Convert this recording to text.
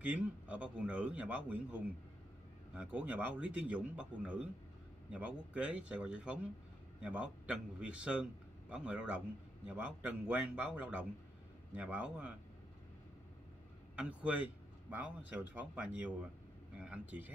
Kiếm ở báo Phụ Nữ, nhà báo Nguyễn Hùng, cố nhà báo Lý Tiến Dũng, báo Phụ Nữ, nhà báo Quốc Kế, Sài Gòn Giải Phóng, nhà báo Trần Việt Sơn, báo Người Lao Động, nhà báo Trần Quang, báo Lao Động, nhà báo Anh Khuê, báo Sài Gòn Giải Phóng và nhiều anh chị khác.